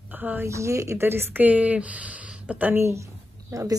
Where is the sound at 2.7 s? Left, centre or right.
Right.